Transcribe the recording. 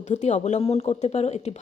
পদ্ধতি অবলম্বন করতে পারো। একটি।